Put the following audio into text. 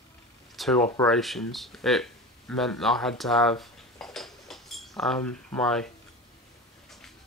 Two operations. It meant I had to have my